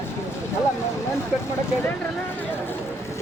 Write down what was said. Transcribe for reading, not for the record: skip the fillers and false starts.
ಅಲ್ಲ, ಕಟ್ ಮಾಡಕ್ಕೆ.